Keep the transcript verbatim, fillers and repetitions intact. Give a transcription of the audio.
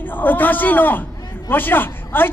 おかしいの。わしら愛。